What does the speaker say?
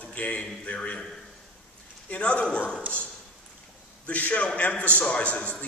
The game they're in. In other words, the show emphasizes the